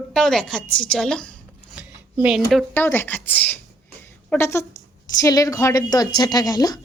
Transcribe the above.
ডোরটাও দেখাচ্ছি, চলো মেন ডোরটাও দেখাচ্ছি। ওটা তো ছেলের ঘরের দরজাটা গেল।